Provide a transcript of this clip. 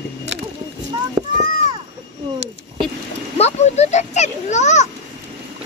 Papa. Mapu itu tuh cek lo.